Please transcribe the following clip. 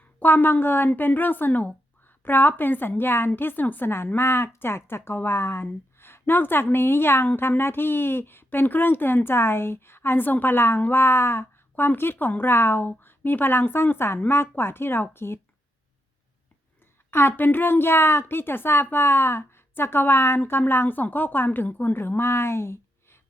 ความบังเอิญเป็นเรื่องสนุก เพราะเป็นสัญญาณที่สนุกสนานมากจากจักรวาล นอกจากนี้ยังทำหน้าที่เป็นเครื่องเตือนใจอันทรงพลังว่าความคิดของเรามีพลังสร้างสรรค์มากกว่าที่เราคิด อาจเป็นเรื่องยากที่จะทราบว่าจักรวาลกำลังส่งข้อความถึงคุณหรือไม่